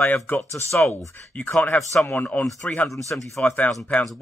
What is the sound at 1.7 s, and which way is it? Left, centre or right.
Speech, left.